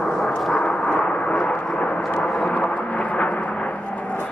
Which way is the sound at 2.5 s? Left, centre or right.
Left.